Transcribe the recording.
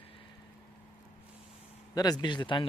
Зараз більш детально.